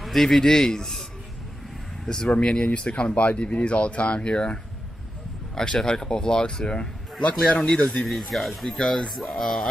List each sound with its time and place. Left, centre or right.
0.0 s speech: centre
2.0 s speech: centre